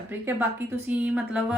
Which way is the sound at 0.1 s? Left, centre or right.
Centre.